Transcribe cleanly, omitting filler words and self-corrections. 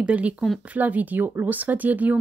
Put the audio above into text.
يبان لكم في la vidéo، الوصفة ديال اليوم.